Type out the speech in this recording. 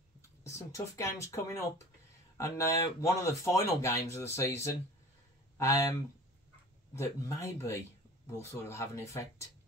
There's some tough games coming up, and one of the final games of the season that maybe will sort of have an effect.